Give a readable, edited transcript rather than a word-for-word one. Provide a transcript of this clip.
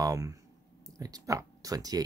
It's about 28